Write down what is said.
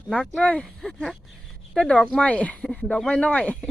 หนักเลย แต่ดอกไม้ ดอกไม้น้อย